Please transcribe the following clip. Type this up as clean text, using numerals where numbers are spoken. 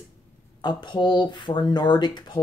A pole for Nordic pole.